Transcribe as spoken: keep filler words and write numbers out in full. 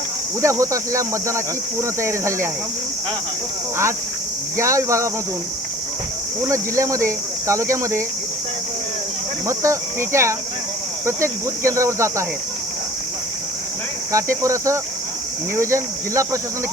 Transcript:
उद्या होत असलेल्या मतदानाची पूर्ण तयारी झालेली आहे. आज या विभागामधून पूर्ण जिल्ह्यामध्ये, तालुक्यामध्ये मतपेट्या प्रत्येक बूथ केंद्रावर जात आहेत. काटेकोर असं नियोजन जिल्हा प्रशासनाने.